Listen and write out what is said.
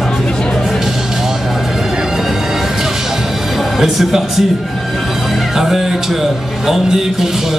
Et c'est parti avec Andy contre